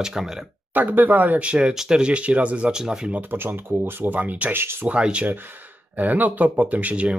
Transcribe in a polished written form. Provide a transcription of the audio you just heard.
Kamerę. Tak bywa, jak się 40 razy zaczyna film od początku słowami cześć, słuchajcie, no to potem się dzieją.